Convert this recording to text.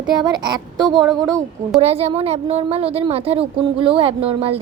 আবার এত বড় বড় উকুন। ওরা যেমন অ্যাবনর্মাল, ওদের মাথার উকুনগুলোও অ্যাবনর্মাল।